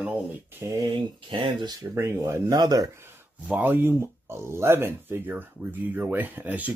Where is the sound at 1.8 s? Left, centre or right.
Right.